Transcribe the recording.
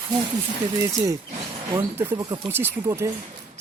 Foot উঁচুতে রয়েছে, অন্তত পক্ষে 25 ফুট ওঠে।